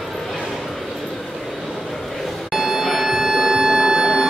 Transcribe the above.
(no speech)